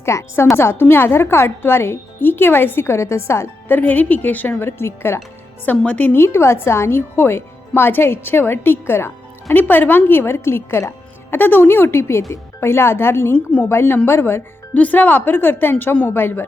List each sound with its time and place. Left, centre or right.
0.0 s a woman's voice: left
3.8 s a woman's voice: left
5.6 s a woman's voice: centre
13.3 s a woman's voice: centre
13.7 s a woman's voice: left
14.7 s a woman's voice: centre